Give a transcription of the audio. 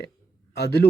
അതിൽ.